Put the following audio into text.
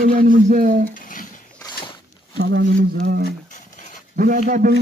Ölenimize, çalanımıza, burada.